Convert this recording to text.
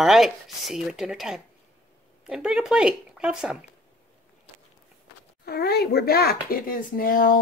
All right, see you at dinner time. And bring a plate. Have some. All right, we're back. It is now